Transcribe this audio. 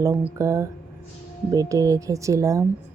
লঙ্কা বেটে রেখেছিলাম।